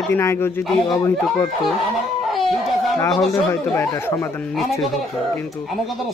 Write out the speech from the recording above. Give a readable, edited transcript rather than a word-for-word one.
দিন আগেও যদি অবহিত করতো তাহলে হয়তো বা এটা সমাধান নিশ্চয়ই হতো, কিন্তু।